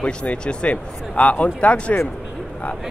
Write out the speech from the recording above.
Обычные часы. А он также.